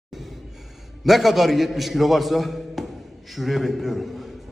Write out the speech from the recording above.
Ne kadar 70 kilo varsa şuraya bekliyorum.